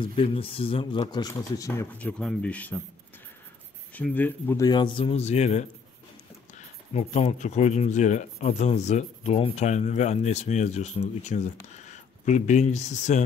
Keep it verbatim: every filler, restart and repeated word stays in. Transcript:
Birinin sizden uzaklaşması için yapılacak olan bir işlem. Şimdi burada yazdığımız yere, nokta nokta koyduğumuz yere adınızı, doğum tarihini ve anne ismini yazıyorsunuz ikinizin. Birincisi senin.